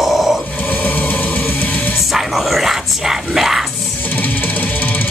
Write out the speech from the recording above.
Simon.